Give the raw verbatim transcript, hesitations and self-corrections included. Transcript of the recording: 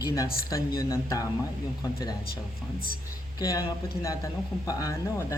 Ginasta nyo ng tama yung confidential funds? Kaya nga po tinatanong kung paano.